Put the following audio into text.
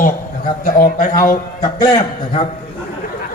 อกนะครับ จะออกไปเอากับแกล้มนะครับ